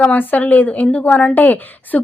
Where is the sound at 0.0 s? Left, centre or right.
Left.